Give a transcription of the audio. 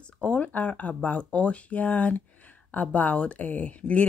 All are about ocean, about a little.